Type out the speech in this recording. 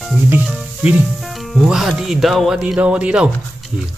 Widih, widih. Wadidaw, wadidaw, wadidaw.